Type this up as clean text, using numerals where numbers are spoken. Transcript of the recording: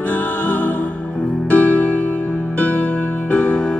Now.